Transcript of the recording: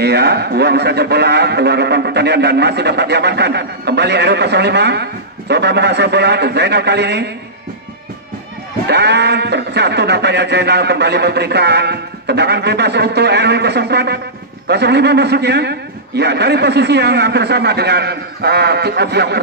Ya, buang saja bola keluar lapangan pertandingan dan masih dapat diamankan. Kembali RW 05 coba menguasai bola Zainal kali ini. Dan terjatuh nampaknya Zainal kembali memberikan tendangan bebas untuk RW 04 05 maksudnya. Ya, dari posisi yang hampir sama dengan kick off yang